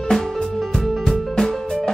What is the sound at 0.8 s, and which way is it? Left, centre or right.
Music, centre.